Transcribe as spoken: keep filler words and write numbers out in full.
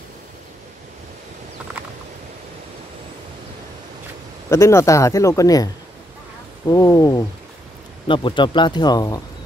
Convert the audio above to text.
Có tiếng nào ta thế lô con nè. Ô, nó bụt cho pla thì họ.